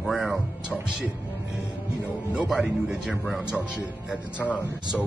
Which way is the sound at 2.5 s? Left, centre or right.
Centre.